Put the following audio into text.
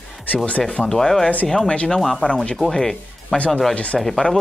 Se você é fã do iOS, realmente não há para onde correr, mas se o Android serve para